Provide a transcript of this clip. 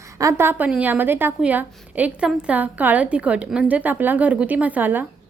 आता आपण यामध्ये टाकूया 1 चमचा काळं तिखट म्हणजेच आपला घरगुती मसाला.